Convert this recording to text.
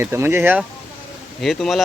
येतं. म्हणजे हे तुम्हाला.